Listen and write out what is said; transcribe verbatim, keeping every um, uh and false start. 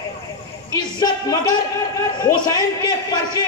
इज्जत मगर हुसैन के फर्श।